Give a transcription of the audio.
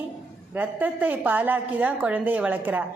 ரத்தத்தை பாலாக்கி தான் குழந்தைய வளர்க்குறா.